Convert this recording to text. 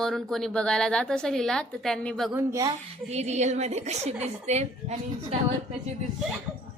वरून कोणी बघायला जात असेल हिला तर त्यांनी बघून घ्या ही रिअल मध्ये कशी दिसते आणि इंस्टावर कशी दिसते.